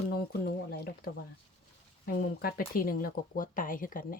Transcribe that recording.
คุณนงคุณหนูอะไรดอกแต่ว่า แมงมุมกัดไปทีหนึ่งแล้วก็กลัวตายคือกันเนี่ย